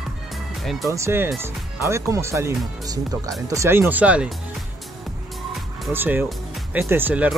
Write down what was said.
Entonces, a ver cómo salimos sin tocar. Entonces ahí no sale. Entonces, este es el error.